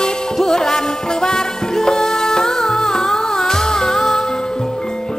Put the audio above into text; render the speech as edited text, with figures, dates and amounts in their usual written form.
Ibu lan keluarga.